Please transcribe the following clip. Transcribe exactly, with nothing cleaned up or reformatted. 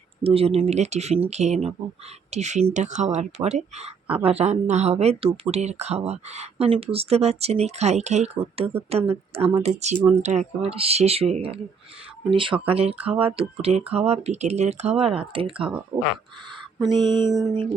দুজনে মিলে টিফিন খেয়ে নেবো। টিফিনটা খাওয়ার পরে আবার রান্না হবে দুপুরের খাওয়া। মানে বুঝতে পারছেন, এই খাই খাই করতে করতে আমাদের জীবনটা একেবারে শেষ হয়ে গেল। মানে সকালের খাওয়া, দুপুরের খাওয়া, বিকেলের খাওয়া, রাতের খাওয়া, উফ, মানে।